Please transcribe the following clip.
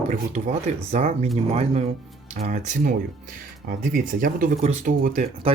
Приготувати за мінімальною ціною. Дивіться, я буду використовувати.